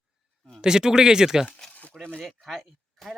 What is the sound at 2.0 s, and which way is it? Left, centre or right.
Speech, left.